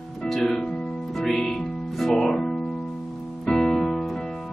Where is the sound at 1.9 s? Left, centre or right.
Centre.